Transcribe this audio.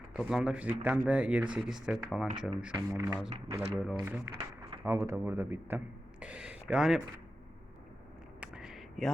Toplamda fizikten de 7-8 test falan çözmüş olmam lazım. Bu da böyle oldu. Ha, bu da burada bitti. Yani.